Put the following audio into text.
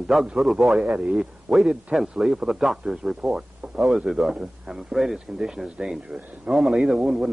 Doug's little boy, Eddie, waited tensely for the doctor's report. How is he, Doctor? I'm afraid his condition is dangerous. Normally, the wound wouldn't